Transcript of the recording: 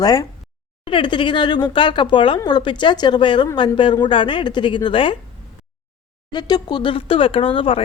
എടുത്തിരിക്കുന്ന ഒരു 3/4 കപ്പോളം മുളപ്പിച്ച ചെറുപയറും വൻപയറും കൂടാണ് എടുത്തിരിക്കുന്നത്. മില്ലറ്റ് കുതിർത്ത് വെക്കണമെന്ന്.